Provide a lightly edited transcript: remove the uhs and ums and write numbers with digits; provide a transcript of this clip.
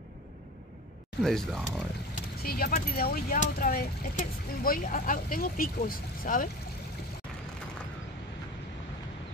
Не знаю. Sí, yo a partir de hoy ya otra vez. Es que tengo picos, ¿sabes?